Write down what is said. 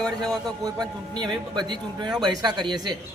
છે તો કોઈ પણ ચૂંટણી, અમે બધી ચૂંટણીનો બહિષ્કાર કરીએ છીએ.